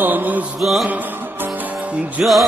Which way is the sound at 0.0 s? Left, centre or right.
Right.